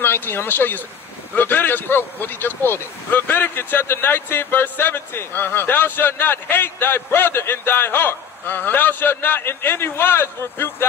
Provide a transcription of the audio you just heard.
19. I'm going to show you what he just quoted. Leviticus chapter 19, verse 17. Thou shalt not hate thy brother in thy heart. Thou shalt not in any wise rebuke thy